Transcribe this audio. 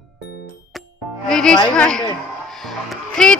We reached 3.